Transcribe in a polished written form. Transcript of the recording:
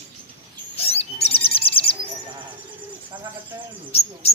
Kan ketelu.